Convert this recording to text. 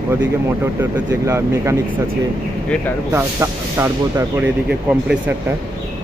ওদিকে মোটর টোটর যেগুলা মেকানিক্স আছে, টার্বো, তারপর এদিকে কম্প্রেসারটা।